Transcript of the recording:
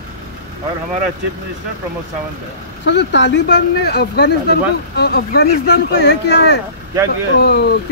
और हमारा chief minister Pramod Sawant है। सर, जो तालिबान ने अफगानिस्तान को ये किया है, क्या किया?